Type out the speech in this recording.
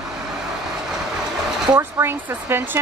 Four spring suspension.